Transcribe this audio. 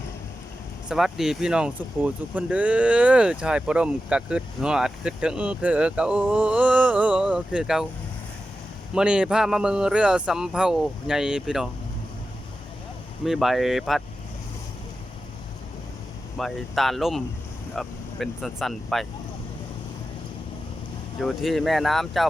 สวัสดีพี่น้องสุผู้สุคนเด้อ ชายพรหมกะคึดฮอดคึดถึงคือเก่า คือเก่า มื้อนี้พามาเบิ่งเรือสำเภาใหญ่พี่น้อง มีใบพัด ใบต้านลมครับ เป็นสั้นๆ ไป อยู่ที่แม่น้ำเจ้า